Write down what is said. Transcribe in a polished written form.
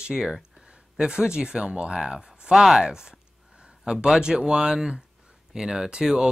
Year that Fujifilm will have. 5. A budget one, you know, 2.